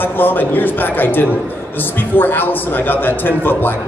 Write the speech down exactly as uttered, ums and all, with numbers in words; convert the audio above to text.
Mamba, and years back I didn't. This is before Allison, I got that ten foot black.